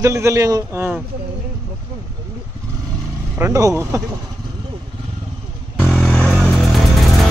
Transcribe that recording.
തള്ളി തള്ളി അങ്ങ് ഫ്രണ്ട് പോകും.